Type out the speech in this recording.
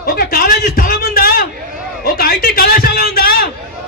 ఒక కాలేజీ స్థలం ఉందా? ఒక IT కళాశాల ఉందా?